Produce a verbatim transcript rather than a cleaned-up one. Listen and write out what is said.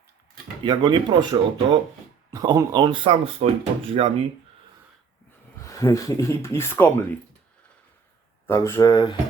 Ja go nie proszę o to. On, on sam stoi pod drzwiami i, i skomli. Także.